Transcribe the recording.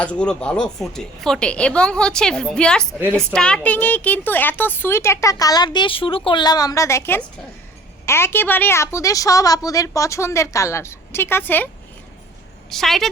কাজগুলো ভালো ফুটে। ফোটে। এবং হচ্ছে ভিউয়ার্স, স্টার্টিং এই কিন্তু এত সুইট একটা কালার দিয়ে শুরু করলাম আমরা, দেখেন একেবারে আপুদের, সব আপুদের পছন্দের কালার, ঠিক আছে? শাড়িটা।